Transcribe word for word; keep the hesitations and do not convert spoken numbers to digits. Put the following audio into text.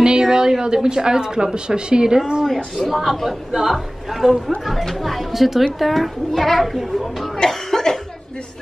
Nee, jawel, jawel. Dit moet je uitklappen. Zo, zie je dit? Oh ja. Slapen, daar. Boven. Is het druk daar? Ja.